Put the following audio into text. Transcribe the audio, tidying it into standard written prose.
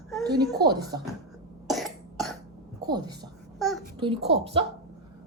도윤이 코 어딨어? 코 어딨어? 도윤이 코 없어?